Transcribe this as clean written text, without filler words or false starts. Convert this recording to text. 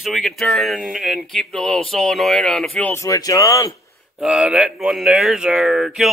So we can turn and keep the little solenoid on the fuel switch on. That one there's our kill.